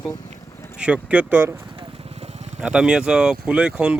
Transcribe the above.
शक्यतर आता मी याचं फुलंही खाऊन.